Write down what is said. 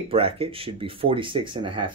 Bracket should be 46.5